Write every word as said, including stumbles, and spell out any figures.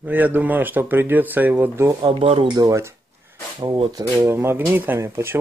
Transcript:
Но я думаю, что придется его дооборудовать вот, э, магнитами. Почему?